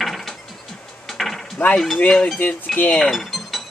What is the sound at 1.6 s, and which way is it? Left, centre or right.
Speech, left.